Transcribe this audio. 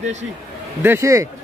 দেশি। দেশি।